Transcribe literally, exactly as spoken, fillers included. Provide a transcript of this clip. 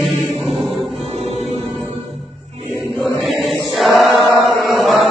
Indonesia.